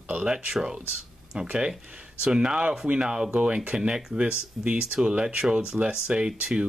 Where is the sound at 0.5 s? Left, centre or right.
Centre.